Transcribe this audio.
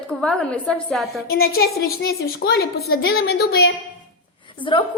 Святкували ми завзято. І на честь річниці в школі посадили ми дуби. З року.